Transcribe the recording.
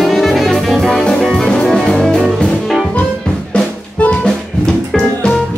(no speech)